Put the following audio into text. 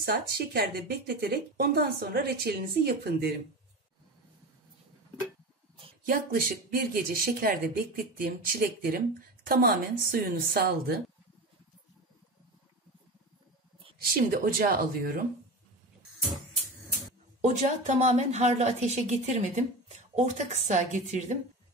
Saat şekerde bekleterek ondan sonra reçelinizi yapın derim. Yaklaşık bir gece şekerde beklettiğim çileklerim tamamen suyunu saldı. Şimdi ocağa alıyorum. Ocağı tamamen harlı ateşe getirmedim. Orta kısa getirdim.